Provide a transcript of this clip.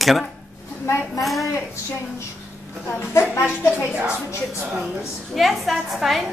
Can I? May I exchange mashed potatoes for chips, please? Yes, that's fine.